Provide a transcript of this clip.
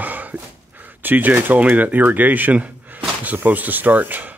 TJ told me that irrigation is supposed to start.